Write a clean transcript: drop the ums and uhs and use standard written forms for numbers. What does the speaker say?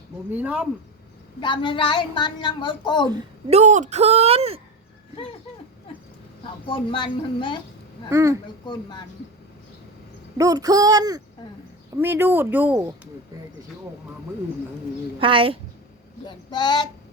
บ่มีน้ำ ดำอะไรมันยังไม่โกน ดูดขึ้น เขาก้นมันเห็นไหม ไม่ก้นมัน ดูดขึ้น เออ มีดูดอยู่ เดือน 8 ก็สิออกมามื้ออื่นนะนี่ ไผ เดือน 8